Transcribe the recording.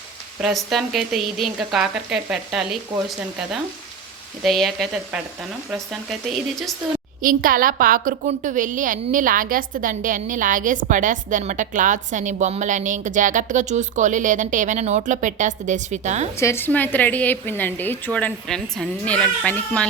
ప్రస్తుతానికైతే ఇది ఇంకా కాకరకాయ పెట్టాలి, కోసాను కదా, ఇది అయ్యాకైతే అది పెడతాను. ప్రస్తుతానికైతే ఇది చూస్తూ ఇంకా అలా పాకురుకుంటూ వెళ్ళి అన్నీ లాగేస్తుందండి, అన్నీ లాగేసి పడేస్తుంది అనమాట. క్లాత్స్ అని బొమ్మలని ఇంకా జాగ్రత్తగా చూసుకోవాలి, లేదంటే ఏమైనా నోట్లో పెట్టేస్తుంది యశ్విత. చర్చ్ అయితే రెడీ అయిపోయిందండి. చూడండి ఫ్రెండ్స్, అన్ని ఇలాంటి పనికి.